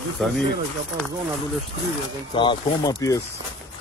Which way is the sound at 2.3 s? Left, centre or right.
Centre.